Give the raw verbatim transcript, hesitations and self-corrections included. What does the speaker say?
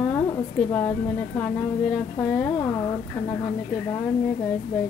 उसके बाद मैंने खाना वगैरह खाया और खाना खाने के बाद मैं गैस बैठ।